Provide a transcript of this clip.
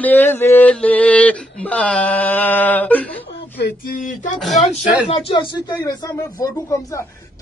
Le, le, ma. Oh, petit, quand tu as une chaise là, tu es sûr qu'il ressemble à un vaudou comme ça.